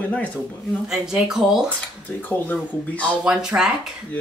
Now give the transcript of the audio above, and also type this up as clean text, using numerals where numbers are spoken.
Nice though, but you know. And J. Cole. J. Cole, lyrical beast. On one track.